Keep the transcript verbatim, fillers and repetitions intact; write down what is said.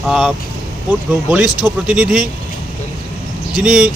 বলিষ্ঠ প্রতিনিধি, যিনি।